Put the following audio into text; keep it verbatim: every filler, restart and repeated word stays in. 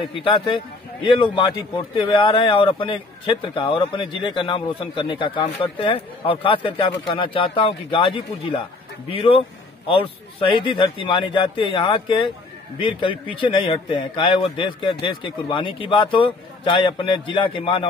पिता थे। ये लोग माटी पोतते हुए आ रहे हैं और अपने क्षेत्र का और अपने जिले का नाम रोशन करने का काम करते हैं। और खास करके आपको कहना चाहता हूं कि गाजीपुर जिला वीरों और शहीदी धरती मानी जाती है। यहाँ के वीर कभी पीछे नहीं हटते हैं, चाहे वो देश के देश के कुर्बानी की बात हो, चाहे अपने जिला के मान।